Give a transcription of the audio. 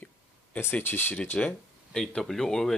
SH 시리즈의 AW.